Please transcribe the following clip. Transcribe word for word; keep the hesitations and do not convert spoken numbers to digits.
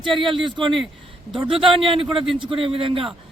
చర్యలు తీసుకొని దొడ్డు ధాన్యాన్ని కూడా దించుకునే విధంగా.